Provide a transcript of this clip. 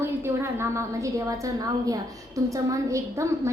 होईल तेवढा नामा म्हणजे देवाचं नाव घ्या. तुमचं मन एकदम.